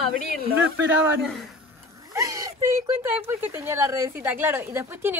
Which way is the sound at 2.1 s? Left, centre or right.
Centre.